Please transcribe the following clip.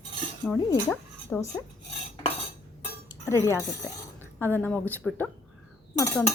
ನೋಡಿ, ಈಗ ದೋಸೆ ರೆಡಿ ಆಗುತ್ತೆ. ಅದನ್ನು ಮಗುಚ್ಬಿಟ್ಟು ಮತ್ತೊಂದು.